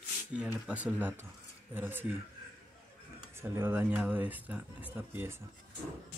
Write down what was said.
Y ya le paso el dato, pero sí salió dañado esta pieza.